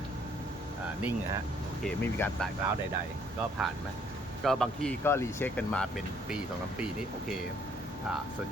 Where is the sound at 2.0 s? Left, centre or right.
Centre.